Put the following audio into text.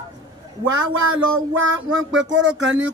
Wàá wá lọ wá, wọ́n ń pe kóró kan ní.